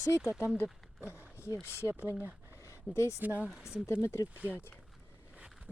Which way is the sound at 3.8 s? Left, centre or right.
Left.